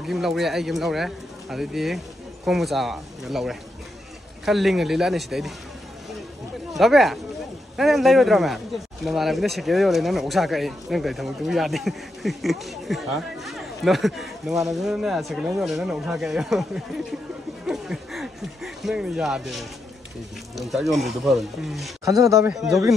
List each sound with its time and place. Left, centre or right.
0.0 s speech: centre
6.7 s speech: centre